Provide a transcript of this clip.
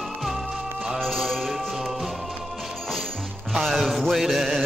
I've waited so long. I've waited.